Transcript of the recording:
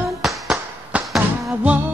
By one.